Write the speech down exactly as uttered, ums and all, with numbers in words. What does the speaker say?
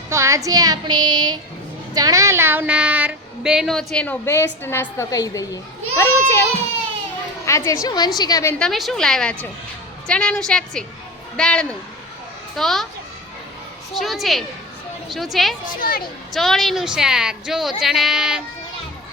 તો આજે આપણે ચણા લાવનાર બહેનો છે એનો બેસ્ટ નાસ્તો કહી દઈએ. કરવું છે એવું? આજે શું વંશિકાબેન, તમે શું લાવ્યા છો? ચણાનું શાક છે, દાળનું? તો શું છે? શું છે? ચોળીનું શાક. જો ચણા.